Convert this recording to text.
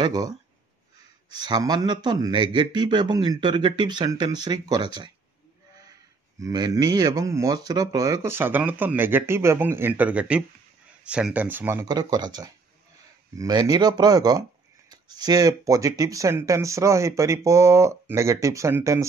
ପ୍ରୟୋଗ ସାମାନ୍ୟତଃ ନେଗେଟିଭ୍ ଏବଂ ଇଣ୍ଟରଗେଟିଭ୍ ସେଣ୍ଟେନ୍ସରେ କରାଯାଏ। ମେନି ଏବଂ ମଚ୍ର ପ୍ରୟୋଗ ସାଧାରଣତଃ ନେଗେଟିଭ୍ ଏବଂ ଇଣ୍ଟରଗେଟିଭ୍ ସେଣ୍ଟେନ୍ସ ମାନଙ୍କରେ କରାଯାଏ। ମେନିର ପ୍ରୟୋଗ ସେ ପଜିଟିଭ୍ ସେଣ୍ଟେନ୍ସର ହେଇପାରିବ, ନେଗେଟିଭ୍ ସେଣ୍ଟେନ୍ସ।